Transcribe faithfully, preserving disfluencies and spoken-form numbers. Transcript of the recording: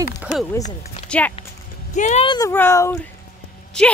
Big poo, isn't it? Jack, get out of the road. Jack.